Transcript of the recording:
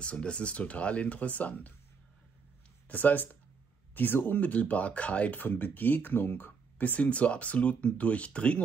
Und das ist total interessant. Das heißt, diese Unmittelbarkeit von Begegnung bis hin zur absoluten Durchdringung.